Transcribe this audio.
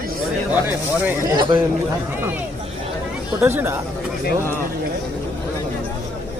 కొట్టేసిండా?